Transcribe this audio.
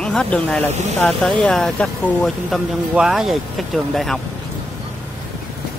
Hết đường này là chúng ta tới các khu trung tâm văn hóa và các trường đại học.